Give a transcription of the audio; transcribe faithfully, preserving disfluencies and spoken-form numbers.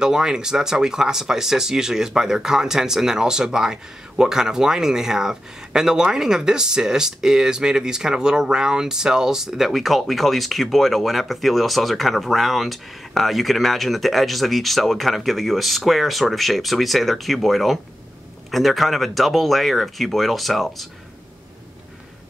The lining. So that's how we classify cysts usually, is by their contents and then also by what kind of lining they have. And the lining of this cyst is made of these kind of little round cells that we call we call these cuboidal. When epithelial cells are kind of round, uh, you can imagine that the edges of each cell would kind of give you a square sort of shape. So we'd say they're cuboidal, and they're kind of a double layer of cuboidal cells.